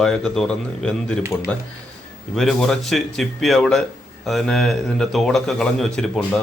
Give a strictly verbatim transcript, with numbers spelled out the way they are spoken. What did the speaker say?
വായൊക്കെ തുറന്ന് വെന്തിരിപ്പുണ്ട്. ഇവർ കുറച്ച് ചിപ്പി അവിടെ അതിനെ ഇതിന്റെ തോടൊക്കെ കളഞ്ഞു വെച്ചിരിപ്പുണ്ട്.